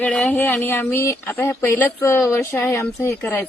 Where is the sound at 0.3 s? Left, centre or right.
Left.